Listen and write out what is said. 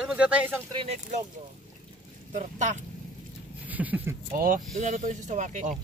Magdala tayo isang tray na itlog. Oh. Torta. Oo. Doon na luto yung sa sawaki. Oh.